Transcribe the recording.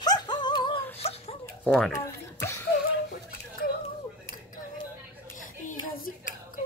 400.